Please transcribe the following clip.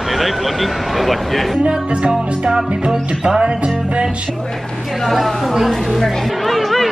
Are they vlogging? I was like, yeah. Nothing's gonna stop me but divine intervention.